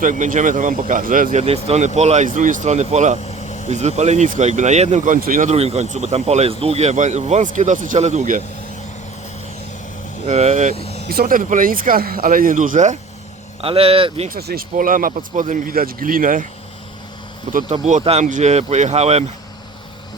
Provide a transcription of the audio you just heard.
Jak będziemy, to wam pokażę. Z jednej strony pola i z drugiej strony pola jest wypalenisko, jakby na jednym końcu i na drugim końcu, bo tam pole jest długie, wąskie dosyć, ale długie. I są te wypaleniska, ale nieduże. Ale większa część pola ma pod spodem, widać glinę, bo to było tam, gdzie pojechałem.